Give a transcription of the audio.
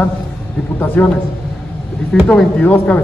Diputaciones. Distrito 22,